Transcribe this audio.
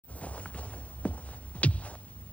(no speech)